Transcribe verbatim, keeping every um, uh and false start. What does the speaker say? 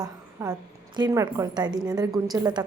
Clean ಮಾಡ್ಕೊಳ್ತಾ ಇದ್ದೀನಿ. ಅಂದರೆ ಗುಂಜೆಲ್ಲ.